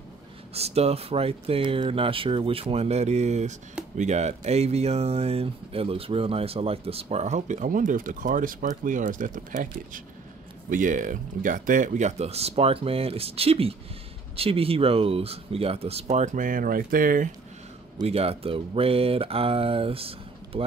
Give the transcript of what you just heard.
Stuff right there. Not sure which one that is. We got Avion. That looks real nice. I like the spark. I wonder if the card is sparkly or is that the package. But yeah, we got that. We got the Sparkman. It's Chibi. Chibi Heroes. We got the Sparkman right there. We got the red eyes, black.